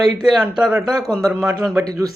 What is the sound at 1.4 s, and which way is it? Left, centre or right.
Speech, right.